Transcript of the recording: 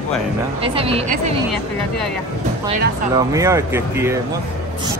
Bueno. Esa es mi expectativa de viaje, poder hacerlo. Lo mío es que esquiemos.